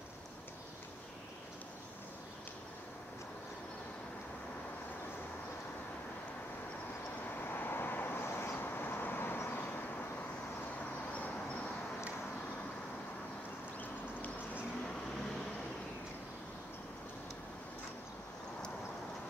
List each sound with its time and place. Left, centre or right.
7.2 s vehicle: left